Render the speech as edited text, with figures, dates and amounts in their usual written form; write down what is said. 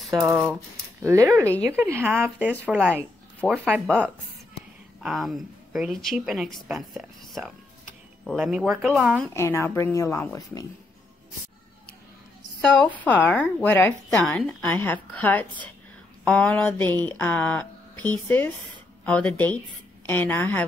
So literally you can have this for like $4 or $5. Really cheap and expensive. So let me work along and I'll bring you along with me. So far, what I've done, I have cut all of the pieces, all the dates, and I have